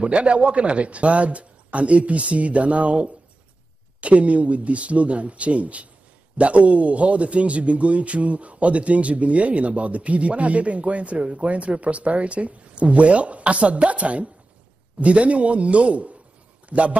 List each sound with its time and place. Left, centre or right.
0.0 s a man's voice: right